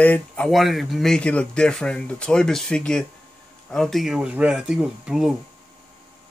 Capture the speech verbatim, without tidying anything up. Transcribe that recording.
I wanted to make it look different. The Toy Biz figure, I don't think it was red. I think it was blue.